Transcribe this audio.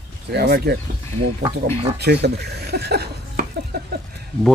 Sere ama ke mo potu kam butche ka.